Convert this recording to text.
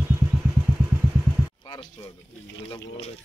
Forest road.